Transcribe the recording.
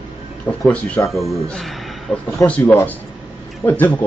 Of course you shako lose. Of course you lost. What difficult.